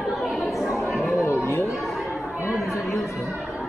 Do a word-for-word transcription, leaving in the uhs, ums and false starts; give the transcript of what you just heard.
Oh, eel? Oh, these are eels, huh?